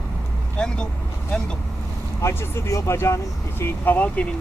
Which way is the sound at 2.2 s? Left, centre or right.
Left.